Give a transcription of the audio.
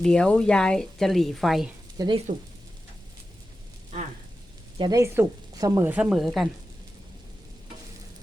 เดี๋ยวยายจะหลีไฟจะได้สุก จะได้สุกเสมอเสมอกัน